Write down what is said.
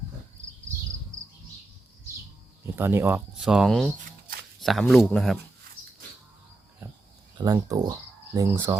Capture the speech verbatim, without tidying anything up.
นี่ตอนนี้ออกสอง สามลูกนะครับ ครับกำลังโตหนึ่งสอง